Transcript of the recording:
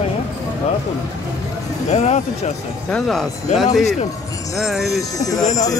Ya. Rahat olun. Ben rahatım şahsen. Sen rahatsın. Ben alıştım. He, hele şükür. Ben alıştım.